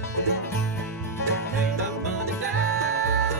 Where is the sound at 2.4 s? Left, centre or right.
Right.